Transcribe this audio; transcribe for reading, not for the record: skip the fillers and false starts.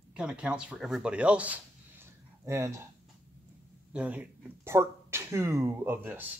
Kind of counts for everybody else. And then part two of this.